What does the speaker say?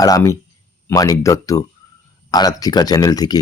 আর আমি মানিক দত্ত, আরাত্রিকা চ্যানেল থেকে।